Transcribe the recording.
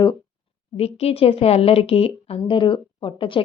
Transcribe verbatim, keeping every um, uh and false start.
విక్కీ చేసే అల్లరికి అందరూ పొట్ట.